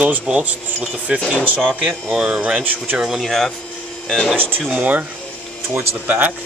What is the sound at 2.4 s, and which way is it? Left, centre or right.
Speech, right.